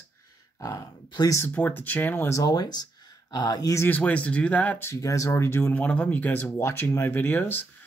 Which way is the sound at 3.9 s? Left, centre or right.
Centre.